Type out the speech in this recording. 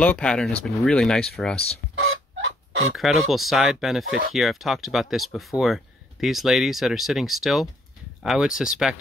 Flow pattern has been really nice for us. Incredible side benefit here. I've talked about this before. These ladies that are sitting still, I would suspect